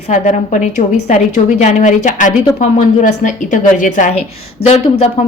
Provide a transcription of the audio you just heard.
साधारणपणे 24 तारीख, 24 जानेवारीच्या आधी तो फॉर्म मंजूर असणं इथं गरजेचं आहे. जर तुमचा फॉर्म